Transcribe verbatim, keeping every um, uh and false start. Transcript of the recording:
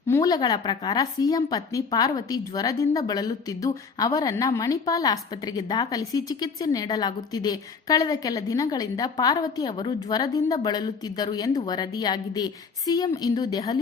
ಮೂಲಗಳ ಪ್ರಕಾರ ಸಿಎಂ ಪತ್ನಿ ಪಾರ್ವತಿ ಜ್ವರದಿಂದ ಬಳಲುತ್ತಿದ್ದು, ಅವರನ್ನ ಮಣಿಪಾಲ್ ಆಸ್ಪತ್ರೆಗೆ ದಾಖಲಿಸಿ ಚಿಕಿತ್ಸೆ ನೀಡಲಾಗುತ್ತಿದೆ. ಕಳೆದ ಕೆಲ ದಿನಗಳಿಂದ ಪಾರ್ವತಿ ಅವರು ಜ್ವರದಿಂದ ಬಳಲುತ್ತಿದ್ದರು ಎಂದು ವರದಿಯಾಗಿದೆ. ಸಿಎಂ ಇಂದು ದೆಹಲಿ.